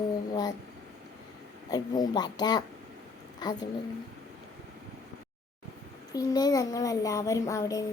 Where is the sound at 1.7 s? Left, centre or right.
Centre.